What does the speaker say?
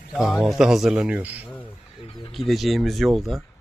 Kahvaltı hazırlanıyor. Gideceğimiz yolda.